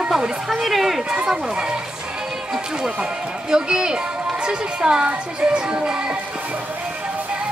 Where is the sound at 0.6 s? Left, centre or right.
Centre.